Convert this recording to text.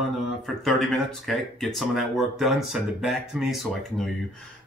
For 30 minutes, okay? Get some of that work done, send it back to me so I can know you